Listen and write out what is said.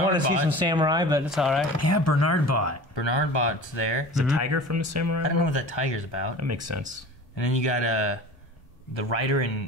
Want to see some samurai, but it's all right. Yeah, Bernard Bot. Bernard Bot's there. Is a tiger from the samurai? I don't know what that tiger's about. That makes sense. And then you got the writer and